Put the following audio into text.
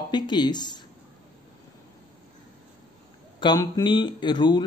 Topic is Company Rule.